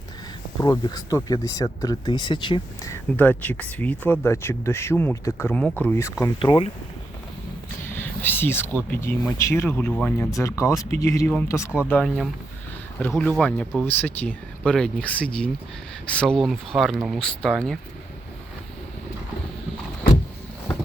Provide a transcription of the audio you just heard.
Пробіг 153 тисячі, датчик світла, датчик дощу, мультикермо, круїз-контроль. Всі склопідіймачі, регулювання дзеркал з підігрівом та складанням, регулювання по висоті передніх сидінь, салон в гарному стані.